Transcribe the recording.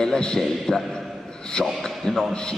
È la scelta shock, non.